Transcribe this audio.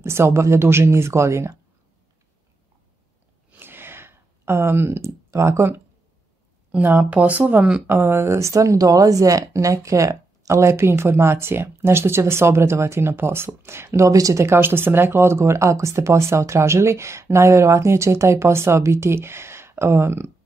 se obavlja duži niz godina. Ovako, na poslu vam stvarno dolaze neke lepe informacije. Nešto će vas obradovati na poslu. Dobit ćete, kao što sam rekla, odgovor ako ste posao tražili. Najverovatnije će taj posao biti